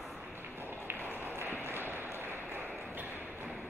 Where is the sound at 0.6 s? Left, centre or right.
Right.